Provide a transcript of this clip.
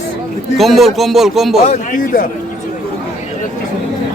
কম্বল কম্বল কম্বল। কি?